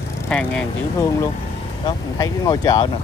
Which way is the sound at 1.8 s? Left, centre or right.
Centre.